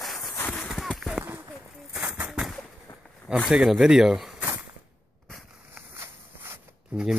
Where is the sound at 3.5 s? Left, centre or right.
Centre.